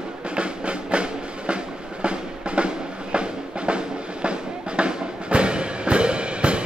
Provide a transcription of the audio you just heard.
(no speech)